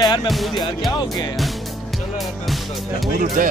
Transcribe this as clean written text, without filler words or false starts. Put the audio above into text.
यार महमूद यार क्या हो गया यार? महमूद उठ जा।